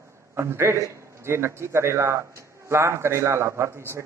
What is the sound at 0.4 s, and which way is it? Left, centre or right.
A man's voice, right.